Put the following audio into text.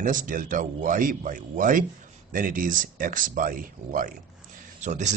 Delta y by y, then it is x by y. So this